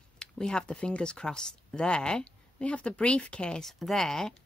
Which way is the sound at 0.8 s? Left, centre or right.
Left.